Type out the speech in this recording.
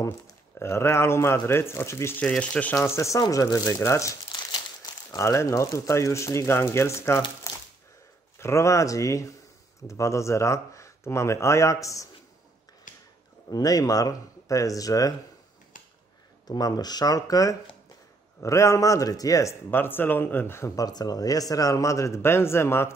Realu Madryt. Oczywiście jeszcze szanse są, żeby wygrać, ale no tutaj już Liga Angielska prowadzi 2-0. Tu mamy Ajax, Neymar, PSG. Tu mamy Schalke, Real Madryt jest, Barcelona, jest Real Madryt, Benzema.